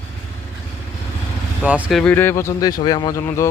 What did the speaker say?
তো আজকের ভিডিও এই পর্যন্তই। সবাই আমার জন্য দোয়া।